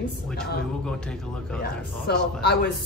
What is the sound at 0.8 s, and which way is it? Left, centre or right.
Speech, centre.